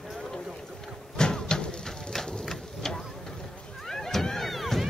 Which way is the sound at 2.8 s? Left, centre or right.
Centre.